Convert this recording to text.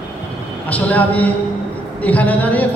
আসলে আমি এখানে দাঁড়িয়ে।